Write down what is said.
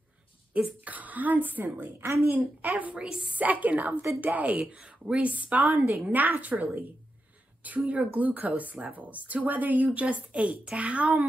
is constantly, I mean, every second of the day, responding naturally to your glucose levels, to whether you just ate, to how